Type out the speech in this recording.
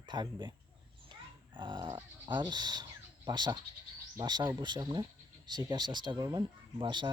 থাকবে। আর ভাষা অবশ্যই আপনি শেখার চেষ্টা করবেন। ভাষা।